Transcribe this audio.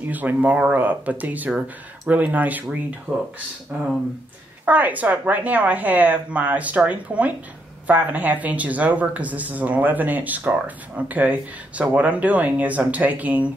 Usually mar up, but these are really nice reed hooks. All right, so right now I have my starting point 5.5 inches over because this is an 11-inch scarf, okay? So what I'm doing is I'm taking